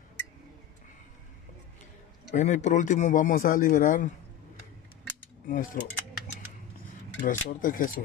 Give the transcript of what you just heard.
Bueno, y por último vamos a liberar nuestro resorte que